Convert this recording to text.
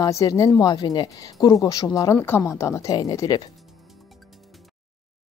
Nazirinin müavini, Quru Qoşunların komandanı təyin edilib.